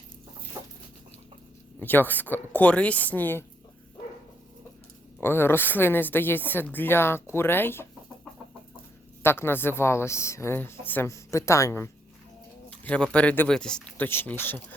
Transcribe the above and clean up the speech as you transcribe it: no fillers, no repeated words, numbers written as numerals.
Як корисні рослини, здається, для курей. Так називалось це питання. Треба передивитись точніше.